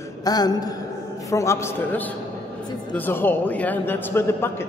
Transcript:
And from upstairs, there's a hole, yeah, and that's where the bucket.